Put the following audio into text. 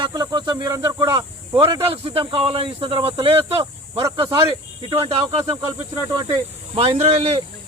హక్కుల కోసం మీరందరూ కూడా పోరాటాలకు సిద్ధం కావాలని ఈ సందర్భంగా తెలియజేస్తూ మరొక్కసారి ఇటువంటి అవకాశం కల్పించినటువంటి మా ఇంద్రవెల్లి